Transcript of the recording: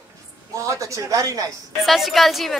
बहुत अच्छे, very nice. सत श्री अकाल जी।